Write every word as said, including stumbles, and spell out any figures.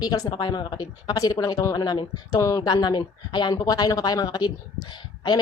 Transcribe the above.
Pickles na papaya, mga kapatid. Papasilip ko lang itong ano namin, itong daan namin. Ayan, kukuha tayo ng papaya, mga kapatid. Ayan.